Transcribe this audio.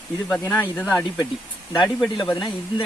இது பார்த்தீங்கன்னா இதுதான் அடிப்பெட்டி. இந்த அடிப்பெட்டியில் பார்த்தீங்கன்னா இந்த